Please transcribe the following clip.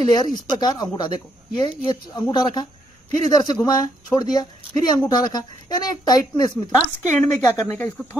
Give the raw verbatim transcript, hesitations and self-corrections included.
Layer इस प्रकार अंगूठा देखो, ये ये अंगूठा रखा, फिर इधर से घुमाया, छोड़ दिया, फिर ये अंगूठा रखा, यानी एक टाइटनेस में। लास्ट के एंड में क्या करने का, इसको।